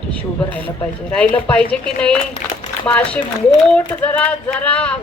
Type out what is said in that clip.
उभं राहिलं पाहिजे, राहिलं पाहिजे की नाही? मग अशी मोठ जरा जरा.